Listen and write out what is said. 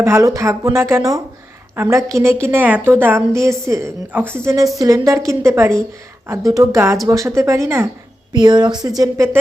ভালো থাকবো না কেন? আমরা কিনে কিনে এত দাম দিয়ে অক্সিজেনের সিলিন্ডার কিনতে পারি, আর দুটো গাছ বসাতে পারি না পিওর অক্সিজেন পেতে।